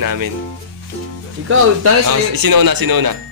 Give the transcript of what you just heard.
Namin. Ikaw, tayo sa Sino una, sino una?